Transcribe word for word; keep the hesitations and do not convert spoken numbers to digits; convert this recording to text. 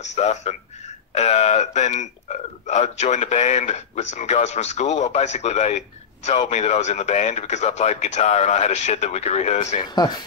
Stuff. And uh, then I joined a band with some guys from school. Well, basically they told me that I was in the band because I played guitar and I had a shed that we could rehearse in.